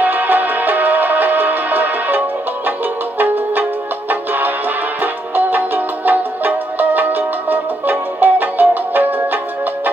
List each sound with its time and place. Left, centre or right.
0.0 s music: right